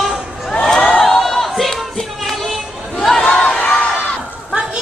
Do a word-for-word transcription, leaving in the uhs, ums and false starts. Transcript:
Sinong sinungaling? Mag